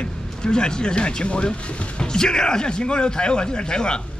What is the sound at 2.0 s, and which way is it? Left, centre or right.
Speech, left.